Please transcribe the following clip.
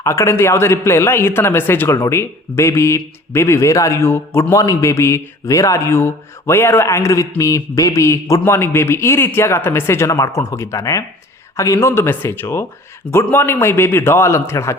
ಆ ಕಡೆಯಿಂದ ಯಾವುದೇ ರಿಪ್ಲೈ ಇಲ್ಲ. ಈತನ ಮೆಸೇಜ್ಗಳು ನೋಡಿ: "Baby, baby, where are you? Good morning baby, where are you? Why are you angry with me baby? Good morning baby." ಈ ರೀತಿಯಾಗಿ ಆತ ಮೆಸೇಜನ್ನು ಮಾಡ್ಕೊಂಡು ಹೋಗಿದ್ದಾನೆ. ಹಾಗೆ ಇನ್ನೊಂದು message, "Good morning my baby doll" ಅಂತ ಹೇಳಿ.